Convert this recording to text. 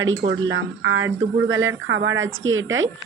করলাম। আর দুপুরবেলার খাবার আজকে এটাই।